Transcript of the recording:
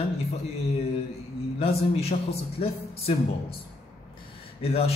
لازم يشخص ثلاث symbols. إذا.